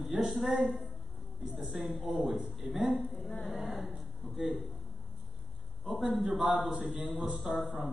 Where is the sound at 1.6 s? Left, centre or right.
Centre.